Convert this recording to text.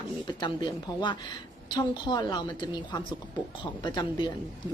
มีประจำเดือน เพราะว่า ช่องคลอดเรามันจะมีความสกปรกของประจำเดือนอยู่